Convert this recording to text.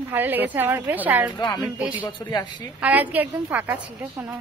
ভালো লেগেছে আমার বেশ। আর আমি প্রতি বছরই আসি। আর আজকে একদম ফাঁকা ছিল, কোনো।